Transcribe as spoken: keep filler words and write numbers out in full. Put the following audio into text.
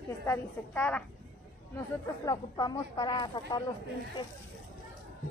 Que está disecada. Nosotros la ocupamos para sacar los tintes.